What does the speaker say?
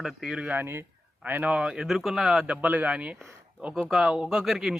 తీరు కానీ, ఆయన ఎదుర్కొన్న దెబ్బలు కానీ, ఒక్కొక్కరికి.